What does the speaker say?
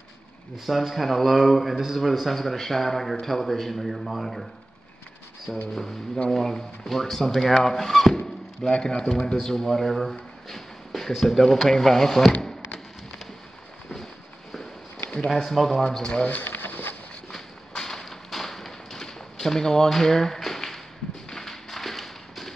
The sun's kind of low, and this is where the sun's going to shine on your television or your monitor. So you don't want to work something out, blacking out the windows or whatever. Like I said, double pane vinyl front. We don't have smoke alarms in those. Coming along here,